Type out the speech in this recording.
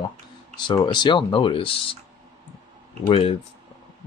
So as y'all notice, with